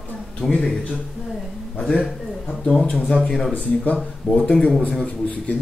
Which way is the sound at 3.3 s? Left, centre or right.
Centre.